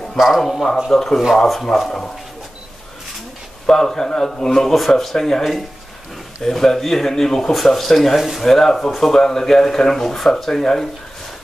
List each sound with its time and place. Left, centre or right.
0.2 s speech: centre
3.6 s speech: centre
6.4 s speech: centre